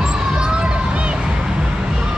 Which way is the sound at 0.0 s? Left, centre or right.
Centre.